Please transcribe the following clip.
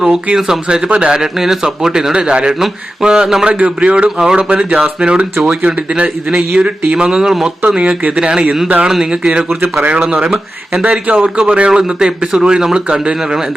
റോക്കിയും സംസാരിച്ചപ്പോൾ ലാലേട്ടനെ ഇതിനെ സപ്പോർട്ട് ചെയ്യുന്നുണ്ട്. ലാലേട്ടനും നമ്മുടെ ഗബ്രിയോടും അതോടൊപ്പം തന്നെ ജാസ്മിനോടും ചോദിക്കുന്നുണ്ട്, ഇതിനെ ഈ ഒരു ടീം അംഗങ്ങൾ മൊത്തം നിങ്ങൾക്കെതിരാണ്, എന്താണ് നിങ്ങൾക്ക് ഇതിനെക്കുറിച്ച് പറയാനുള്ളതെന്ന് പറയുമ്പോൾ എന്തായിരിക്കും അവർക്ക് പറയാനുള്ളത് ഇന്നത്തെ എപ്പിസോഡ് വഴി നമ്മൾ കണ്ടു.